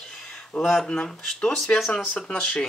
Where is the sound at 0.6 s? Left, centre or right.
Centre.